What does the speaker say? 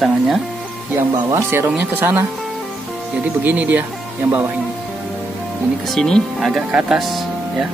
Tangannya yang bawah serongnya ke sana. Jadi begini dia yang bawah ini. Ini ke sini agak ke atas ya.